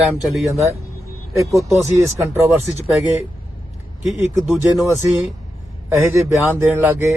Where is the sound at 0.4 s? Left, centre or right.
Right.